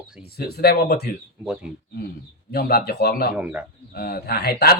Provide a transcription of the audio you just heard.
640 แสดงว่าบ่ถือ บ่ถือ ยอมรับเจ้าของเนาะ ยอมรับ ถ้าให้ตัด